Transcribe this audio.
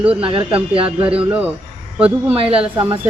నెల్లూరు నగర కమిటీ ఆధ్వర్యంలో పొదుపు మహిళల సమస్యల.